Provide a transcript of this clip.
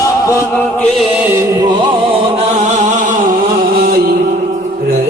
আপন কেহ নাই।